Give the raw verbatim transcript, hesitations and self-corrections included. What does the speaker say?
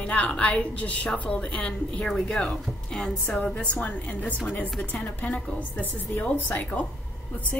Out. I just shuffled and here we go. And so this one and this one is the Ten of Pentacles. This is the old cycle. Let's see.